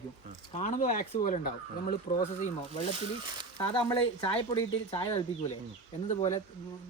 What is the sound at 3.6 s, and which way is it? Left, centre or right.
Speech, centre.